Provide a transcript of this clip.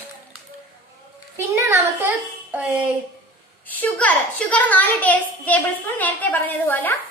പിന്നെ നമുക്ക് sugar 4 table spoon നേരത്തെ പറഞ്ഞതുപോലെ.